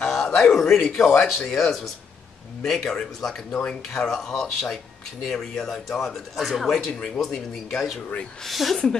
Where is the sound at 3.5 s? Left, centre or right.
Centre.